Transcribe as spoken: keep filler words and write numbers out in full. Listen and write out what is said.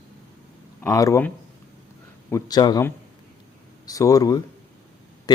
ஆர்வம், உற்சாகம், சோர்வு.